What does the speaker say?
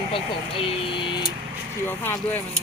ผสมไอ ชีวภาพด้วยมัน